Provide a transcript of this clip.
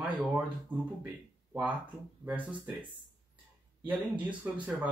Maior do que o grupo B, 4 versus 3. E além disso, foi observado